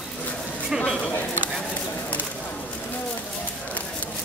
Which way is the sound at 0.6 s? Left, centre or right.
Centre.